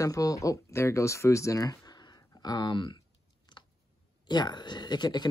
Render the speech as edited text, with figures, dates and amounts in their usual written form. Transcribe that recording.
Simple. Oh, there goes Foo's dinner. Yeah, it can.